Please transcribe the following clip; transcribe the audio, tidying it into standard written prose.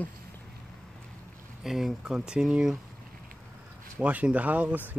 And continue washing the house.